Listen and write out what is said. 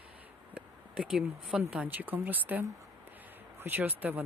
Таким фонтанчиком росте. Хоч росте вона.